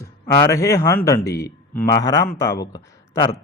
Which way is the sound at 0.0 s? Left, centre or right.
Centre.